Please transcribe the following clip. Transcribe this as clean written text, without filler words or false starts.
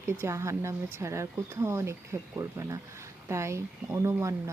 জাহান্নামে ছাড়া আর কোথাও নিক্ষেপ করবে না। তাই অনুমান।